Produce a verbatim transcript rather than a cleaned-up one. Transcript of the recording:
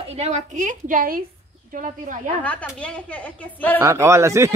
Y luego aquí, ya ahí, yo la tiro allá. Ajá, también, es que, es que sí. Ah, cabal, así.